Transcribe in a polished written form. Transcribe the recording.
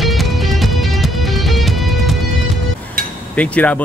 Tem que tirar a